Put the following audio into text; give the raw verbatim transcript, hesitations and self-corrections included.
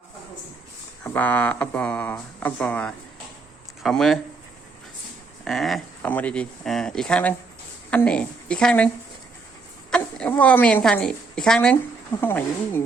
อบออบออบอ ขอมือ อ่าขอมือดีๆอ่าอีกข้างหนึ่ง อันนี้ อีกข้างหนึ่ง อันบอเมนข้างนี้ อีกข้างหนึ่งโอ้ย.